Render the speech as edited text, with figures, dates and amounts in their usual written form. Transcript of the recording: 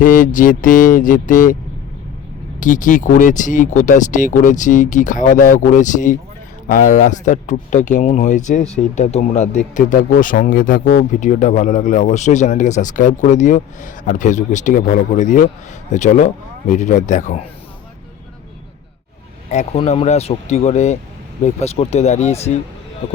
যেতে যেতে কি কি করেছি, কোথায় স্টে করেছি, কি খাওয়া দাওয়া করেছি আর রাস্তার ট্যুরটা কেমন হয়েছে সেইটা তোমরা দেখতে থাকো, সঙ্গে থাকো। ভিডিওটা ভালো লাগলে অবশ্যই চ্যানেলটিকে সাবস্ক্রাইব করে দিও আর ফেসবুক পেজটিকে ফলো করে দিও। তো চলো ভিডিওটা দেখো। এখন আমরা শক্তিগড়ে ব্রেকফাস্ট করতে দাঁড়িয়েছি। তো।